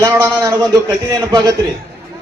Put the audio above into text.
ನೋಡೋಣ, ನನಗೊಂದು ಕತಿ ನೆನಪಾಗತ್ರಿ.